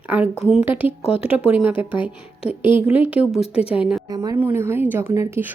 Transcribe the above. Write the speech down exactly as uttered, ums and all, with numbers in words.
আর ঘুমটা ঠিক কতটা পরিমাপে পায়, তো এইগুলোই কেউ বুঝতে চায় না। আমার মনে হয় যখন আর কি।